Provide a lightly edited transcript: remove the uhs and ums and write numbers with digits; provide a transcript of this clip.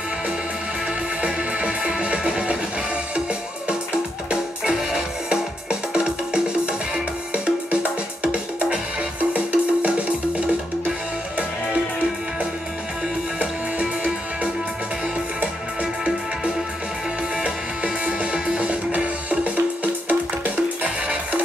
(no speech)